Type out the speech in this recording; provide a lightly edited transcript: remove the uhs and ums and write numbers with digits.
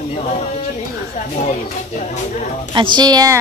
À chị à.